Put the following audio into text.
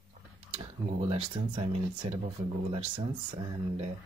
Google AdSense. I mean setup of a Google AdSense, and